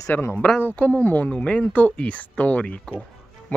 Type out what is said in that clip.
Ser nombrado como monumento histórico.